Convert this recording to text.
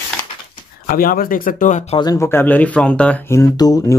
अब यहाँ पर देख सकते हो 1000 vocabulary from the Hindu.